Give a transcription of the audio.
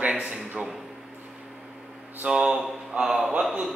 Syndrome. So, what would